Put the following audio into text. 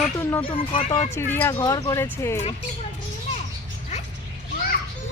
নতুন নতুন কত চিড়িয়া ঘর করেছে।